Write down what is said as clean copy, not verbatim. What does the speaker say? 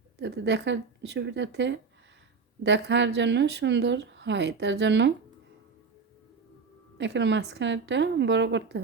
যাতে দেখার সুবিধার্থে দেখার জন্য সুন্দর হয়, তার জন্য এখানে মাঝখানেরটা বড় করতে হবে।